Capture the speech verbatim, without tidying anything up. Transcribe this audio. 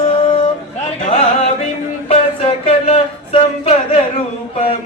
భావింప సకల సంపద రూప.